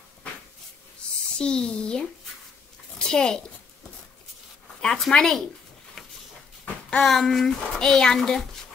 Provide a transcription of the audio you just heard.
C K. That's my name. And